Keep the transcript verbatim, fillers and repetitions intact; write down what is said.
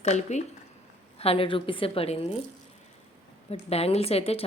కలిపి హండ్రెడ్ రూపీసే పడింది. బట్ బ్యాంగిల్స్ అయితే.